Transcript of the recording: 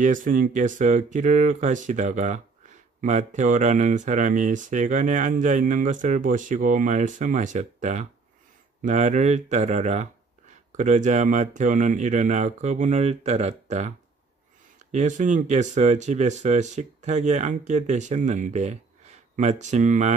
예수님께서 길을 가시다가 마태오라는 사람이 세관에 앉아 있는 것을 보시고 말씀하셨다. 나를 따라라. 그러자 마태오는 일어나 그분을 따랐다. 예수님께서 집에서 식탁에 앉게 되셨는데 마침